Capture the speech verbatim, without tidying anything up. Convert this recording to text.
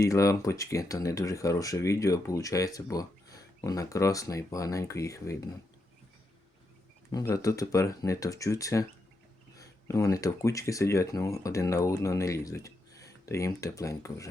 Лампочки, то не дуже хороше відео виходить, бо вона красна і поганенько їх видно. Ну, зато тепер не товчуться. Ну, вони то в кучки сидять, ну один на одного не лізуть. То їм тепленько вже.